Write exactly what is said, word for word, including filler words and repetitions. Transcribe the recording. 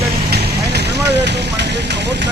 ఆయన శ్రమ వేటు మనం చేసిన ఓట్లు.